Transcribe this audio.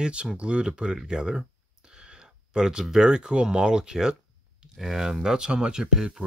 Need some glue to put it together, but it's a very cool model kit, and that's how much I paid for.